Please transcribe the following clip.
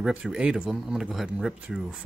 Rip through 8 of them. I'm going to go ahead and rip through